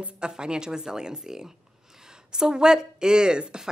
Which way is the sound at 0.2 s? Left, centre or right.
Right.